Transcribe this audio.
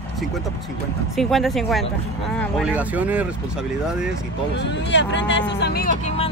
50 por 50. 50-50. Ah, bueno. Obligaciones, responsabilidades y todo. Y al frente de sus amigos, ¿quién manda?